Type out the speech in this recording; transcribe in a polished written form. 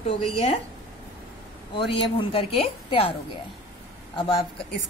हो गई है और ये भून करके तैयार हो गया है। अब आप इस।